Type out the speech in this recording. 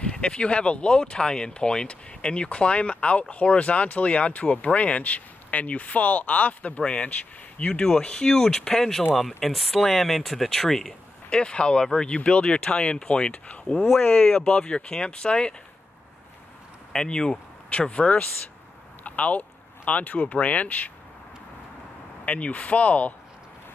If you have a low tie-in point and you climb out horizontally onto a branch and you fall off the branch, you do a huge pendulum and slam into the tree. If, however, you build your tie-in point way above your campsite and you traverse out onto a branch and you fall,